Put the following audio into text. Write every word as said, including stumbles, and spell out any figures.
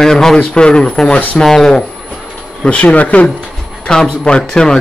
I got all these programs for my small little machine. I could times it by ten, I